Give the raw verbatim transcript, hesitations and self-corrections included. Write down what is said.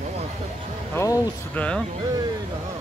О, суда.